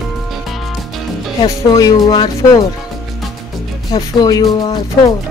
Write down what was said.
F-O-U-R 4, F-O-U-R 4.